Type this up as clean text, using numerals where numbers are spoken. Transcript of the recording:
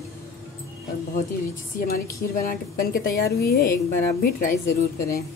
और बहुत ही रिच सी हमारी खीर बन के तैयार हुई है। एक बार आप भी ट्राई ज़रूर करें।